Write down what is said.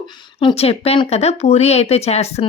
చెప్పాను కదా, పూరి అయితే చేస్తున్నాను.